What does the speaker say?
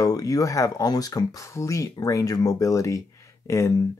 You have almost complete range of mobility in